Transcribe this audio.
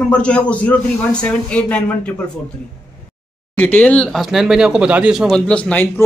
Number जो है वो 03178914443। डिटेल हसनैन भाई ने आपको बता दी। इसमें OnePlus 9 Pro।